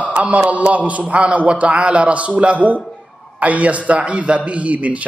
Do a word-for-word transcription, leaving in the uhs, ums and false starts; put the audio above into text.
Amara Allahu subhanahu wa ta'ala rasulahu an yasta'idha bihi min.